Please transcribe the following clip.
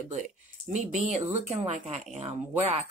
But me being looking like I am, where I